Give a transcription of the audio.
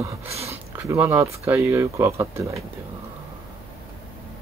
車の扱いがよく分かってないんだよな。